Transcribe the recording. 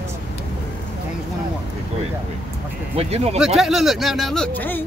James 1:1. Go ahead. Well, you know, look, now, look, James.